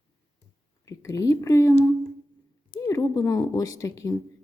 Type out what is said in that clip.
Прикріплюємо і робимо ось таким.